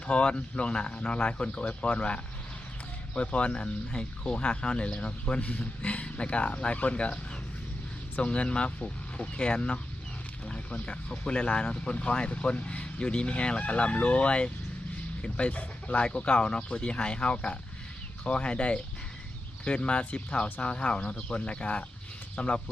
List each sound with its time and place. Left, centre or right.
0.1 s speech: left